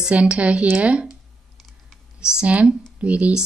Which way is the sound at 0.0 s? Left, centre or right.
Centre.